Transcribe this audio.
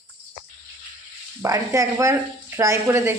বাড়িতে একবার ট্রাই করে।